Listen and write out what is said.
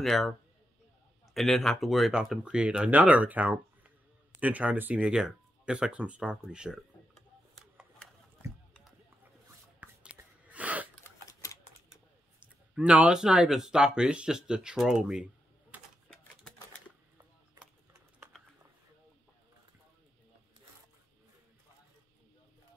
There and then have to worry about them creating another account and trying to see me again. It's like some stalkery shit. No, it's not even stalkery. It's just to troll me.